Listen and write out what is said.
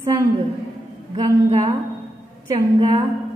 संग, गंगा, चंगा।